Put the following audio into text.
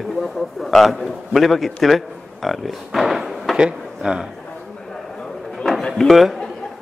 Ah, boleh bagi sila. Ah, duit. Okey. Ah. Dua.